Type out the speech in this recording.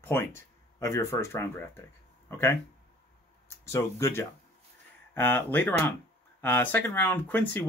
point of your first round draft pick. Okay? So good job. Later on, second round, Quincy.